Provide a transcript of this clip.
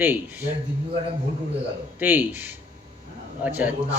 23। দীপিকাটা ভুল করে গেল। 23, আচ্ছা।